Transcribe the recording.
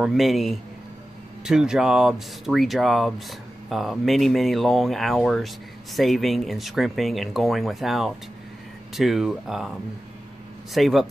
Many, 2 jobs, 3 jobs, many, many long hours saving and scrimping and going without to save up.